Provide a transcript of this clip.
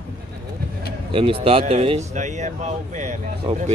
É no estado também? Isso daí é para o PL. Né? O